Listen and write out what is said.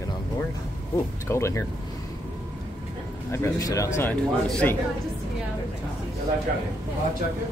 Get on board. Ooh, it's cold in here. I'd rather sit outside. I want to see.